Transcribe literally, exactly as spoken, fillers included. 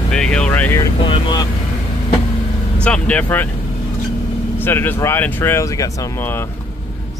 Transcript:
Big hill right here to climb up. Something different. Instead of just riding trails, you got some uh,